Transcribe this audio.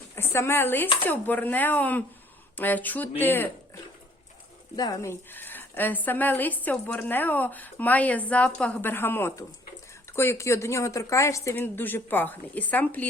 Саме листя в Борнео чути. Да, мій. Саме листя в Борнео має запах бергамоту. Тако, як до нього торкаєшся, він дуже пахне. І сам плід.